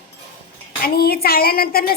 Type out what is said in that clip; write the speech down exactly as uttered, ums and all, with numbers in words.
आणि हे चाळल्यानंतर ना.